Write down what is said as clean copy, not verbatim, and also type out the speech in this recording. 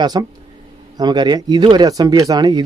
വ്യത്യാസം നമുക്കറിയാം. ഇതും ഒരു SMPS ആണ്.